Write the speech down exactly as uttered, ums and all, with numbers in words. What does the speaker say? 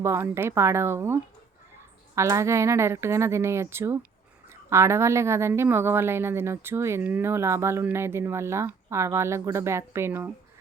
బాగుంటాయి, పాడవవు. అలాగే అయినా డైరెక్ట్గా అయినా తినేయచ్చు. ఆడవాళ్ళే కాదండి, మగవాళ్ళైనా తినొచ్చు. ఎన్నో లాభాలు ఉన్నాయి దీనివల్ల. వాళ్ళకు కూడా బ్యాక్ పెయిన్.